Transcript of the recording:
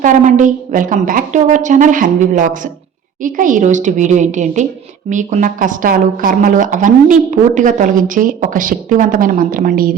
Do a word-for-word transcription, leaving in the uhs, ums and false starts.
నమస్కారం అండి. Welcome back to our channel Hanvi vlogs. ఇక ఈ రోజు వీడియో ఏంటి అంటే, మీకున్న కష్టాలు, కర్మలు అవన్నీ పూర్తిగా తొలగించే ఒక శక్తివంతమైన మంత్రం అండి ఇది.